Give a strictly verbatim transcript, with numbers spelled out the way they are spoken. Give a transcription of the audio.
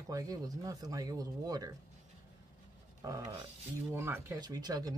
Like it was nothing, like it was water. Uh, you will not catch me chugging.